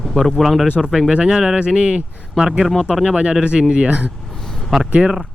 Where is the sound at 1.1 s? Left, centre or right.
Right.